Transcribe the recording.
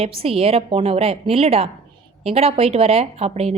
Steps ஏற போனவரை, நில்லுடா, எங்கடா போயிட்டு வர அப்படின்னு.